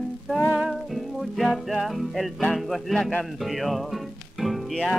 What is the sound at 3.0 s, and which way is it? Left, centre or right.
Speech, left.